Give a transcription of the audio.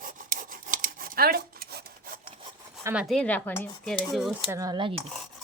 આવડે? આમાં ધ્યાન રાખવાની, ત્યારે જો ઓસ્તાર લાગી જાય.